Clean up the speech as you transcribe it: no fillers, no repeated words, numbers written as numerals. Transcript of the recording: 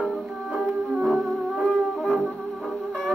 (no speech)